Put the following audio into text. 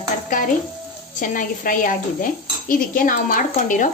ತರಕಾರಿ ಚೆನ್ನಾಗಿ ಫ್ರೈ ಆಗಿದೆ. ಇದಕ್ಕೆ ನಾವು ಮಾಡ್ಕೊಂಡಿರೋ